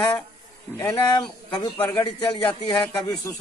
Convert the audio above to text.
है। एने कभी परगड़ी चल जाती है, कभी।